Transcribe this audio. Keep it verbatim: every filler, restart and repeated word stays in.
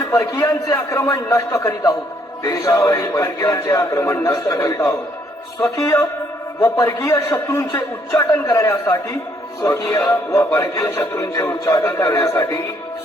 परकीयांचे आक्रमण नष्ट करीत आहोत. देशावरील परकीयांचे आक्रमण नष्ट करीत आहोत. स्वकीय व परकीय शत्रूंचे उच्चाटन करण्यासाठी स्वकीय व परकीय शत्रूंचे उच्चाटन करण्यासाठी.